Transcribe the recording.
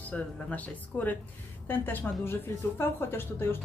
Dla naszej skóry. Ten też ma duży filtr UV, chociaż tutaj już